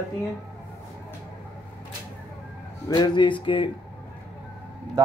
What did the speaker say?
जाती हैं। ये इसके।